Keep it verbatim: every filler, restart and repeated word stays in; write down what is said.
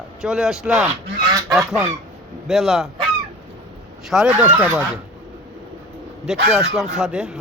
চলে আসলাম। এখন বেলা সাড়ে দশটা বাজে, দেখতে আসলাম ছাদে।